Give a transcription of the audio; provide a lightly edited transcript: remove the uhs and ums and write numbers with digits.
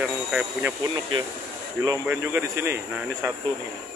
Yang kayak punya punuk ya, dilombain juga di sini. Nah, ini satu nih.